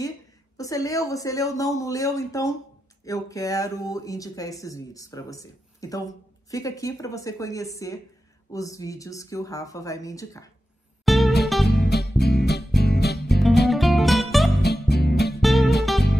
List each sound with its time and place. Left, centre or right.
0.6 s speech: centre
11.1 s music: centre
11.7 s music: left
13.7 s music: centre
14.6 s music: left
15.4 s music: centre